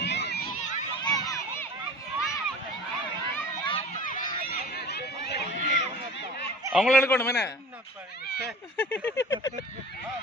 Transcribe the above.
அவங்கள எடுக்கணும் என்ன?